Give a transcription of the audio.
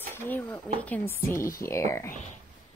See what we can see here.